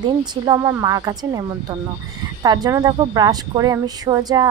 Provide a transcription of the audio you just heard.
দিন ছিল আমার মার কাছে নেমন্তন্ন, তার জন্য দেখো ব্রাশ করে আমি সোজা।